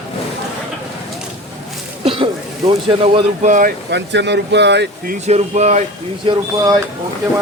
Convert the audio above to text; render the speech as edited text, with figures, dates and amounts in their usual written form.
290 रुपये, 95 रुपये, 300 रुपये, 300 रुपये. ओके.